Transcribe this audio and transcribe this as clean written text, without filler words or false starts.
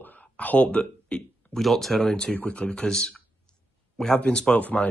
I hope that we don't turn on him too quickly, because we have been spoilt for managers.